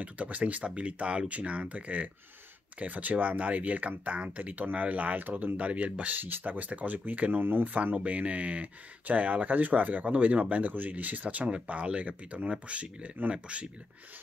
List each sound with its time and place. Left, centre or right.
0.0 s speech: right
6.1 s speech: right
7.4 s speech: right
7.7 s speech: right